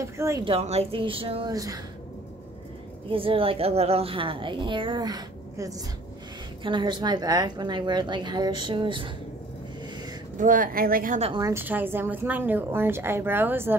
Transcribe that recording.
Typically don't like these shoes because they're like a little high here, because it kind of hurts my back when I wear like higher shoes. But I like how the orange ties in with my new orange eyebrows that